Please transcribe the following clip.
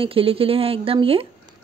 खिले खिले हैं एकदम ये।